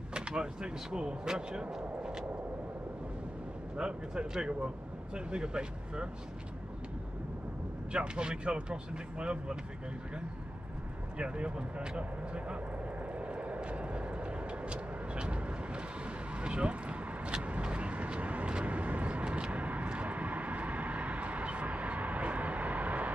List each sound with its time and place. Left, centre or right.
0.3 s speech: centre
3.7 s speech: right
7.9 s speech: right
11.1 s speech: right
12.0 s vehicle: right
18.7 s vehicle: right